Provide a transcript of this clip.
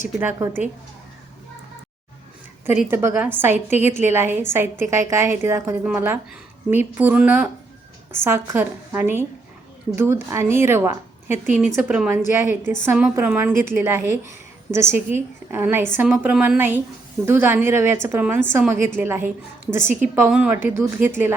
Recipe दाखवते. तर इथं बघा, साहित्य घेतलेलं आहे. साहित्य काय काय आहे ते दाखवते तुम्हाला. मी पूर्ण साखर आणि दूध आणि रवा हे तिन्हीचं प्रमाण जे आहे ते समप्रमाण घेतलेलं आहे. जसे की नाही, समप्रमाण नाही, दूध आणि रव्याचं प्रमाण सम घेतलेलं आहे. जसे की पाऊण वाटी दूध घेतलेलं.